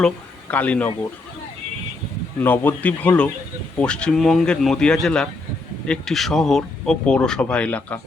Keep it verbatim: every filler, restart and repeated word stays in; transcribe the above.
কালীনগর। নবদ্বীপ হল পশ্চিমবঙ্গের নদিয়া জেলার একটি শহর ও পৌরসভা এলাকা।